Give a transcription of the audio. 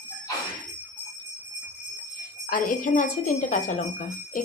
আর এখানে আছে 3টে কাঁচা লঙ্কা।